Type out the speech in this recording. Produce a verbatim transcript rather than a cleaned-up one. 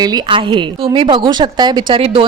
आहे. तुम्ही बघू शकताय, बिचारी दोन.